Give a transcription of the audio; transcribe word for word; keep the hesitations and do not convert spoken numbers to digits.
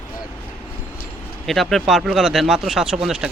এটা আপনার purple colour দেন, মাত্র সাতশো পঞ্চাশ টাকা।